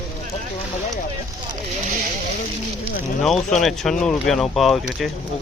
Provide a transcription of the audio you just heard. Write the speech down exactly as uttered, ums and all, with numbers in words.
નવસો ને છન્નું રૂપિયાનો ભાવ થયો છે.